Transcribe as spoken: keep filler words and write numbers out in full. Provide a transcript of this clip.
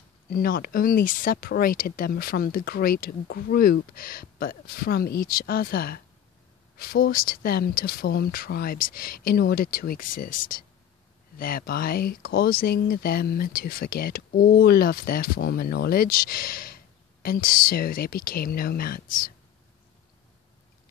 not only separated them from the great group, but from each other, forced them to form tribes in order to exist, thereby causing them to forget all of their former knowledge, and so they became nomads.